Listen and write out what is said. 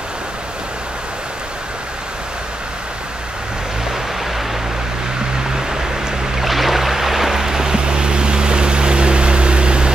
(no speech)